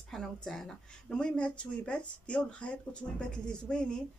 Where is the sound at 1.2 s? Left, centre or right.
Left.